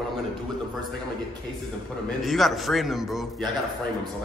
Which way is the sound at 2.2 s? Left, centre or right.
Centre.